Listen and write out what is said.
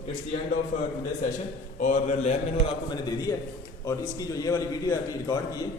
It's the end of today session. और lab manual आपको मैंने दे दी है और इसकी जो ये वाली वीडियो है अभी रिकॉर्ड की है।